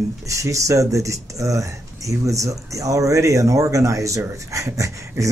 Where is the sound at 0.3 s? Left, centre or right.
Right.